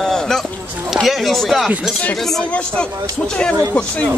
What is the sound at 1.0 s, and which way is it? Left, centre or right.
Speech, centre.